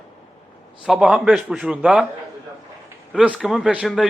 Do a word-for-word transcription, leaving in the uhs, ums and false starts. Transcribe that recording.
Sabahın beş buçuğunda rızkımın peşinde.